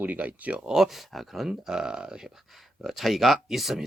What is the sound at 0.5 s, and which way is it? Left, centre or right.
Speech, centre.